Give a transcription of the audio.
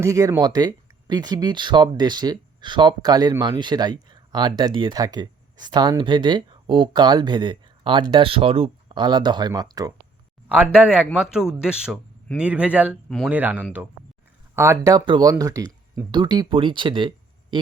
গান্ধীগের মতে পৃথিবীর সব দেশে সব কালের মানুষেরাই আড্ডা দিয়ে থাকে। স্থানভেদে ও কালভেদে আড্ডার স্বরূপ আলাদা হয় মাত্র। আড্ডার একমাত্র উদ্দেশ্য নির্ভেজাল মনের আনন্দ। আড্ডা প্রবন্ধটি দুটি পরিচ্ছেদে।